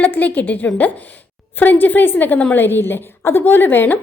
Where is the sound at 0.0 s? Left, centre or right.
Left.